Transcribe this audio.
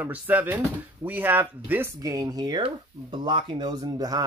Number 7, we have this game here, blocking those in behind.